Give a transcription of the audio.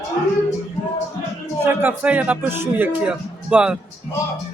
Це кафе я напишу яке. Бар.